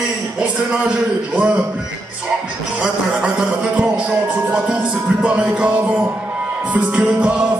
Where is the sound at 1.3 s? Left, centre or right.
Centre.